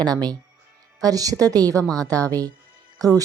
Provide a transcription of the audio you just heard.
ണമേ. പരിശുദ്ധ ദൈവമാതാവേ, ക്രൂശ്.